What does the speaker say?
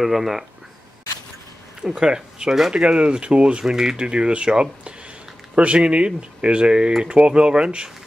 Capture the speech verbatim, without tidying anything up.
On that. Okay, so I got together the tools we need to do this job. First thing you need is a twelve mil wrench.